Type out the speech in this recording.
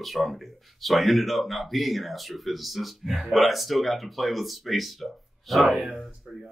Astronomy data. So I ended up not being an astrophysicist, but I still got to play with space stuff. So, oh, yeah, that's pretty